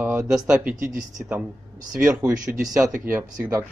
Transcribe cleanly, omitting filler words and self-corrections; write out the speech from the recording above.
До 150, там, сверху еще десяток я всегда.